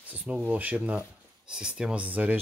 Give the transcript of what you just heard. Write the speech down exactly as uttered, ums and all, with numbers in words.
С много вълшебна система за зареждане.